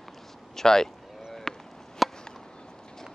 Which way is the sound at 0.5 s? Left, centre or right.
Centre.